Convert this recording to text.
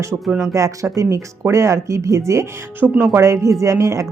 শুকনো লঙ্কা একসাথে মিক্স করে আর কি ভেজে, শুকনো কড়াইয়ে ভেজে আমি।